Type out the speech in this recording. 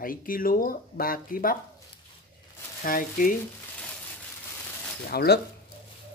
7 kg lúa, 3 kg bắp, 2 kg gạo lứt.